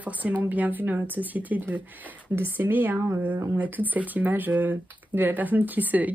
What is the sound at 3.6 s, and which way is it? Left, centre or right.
Speech, right.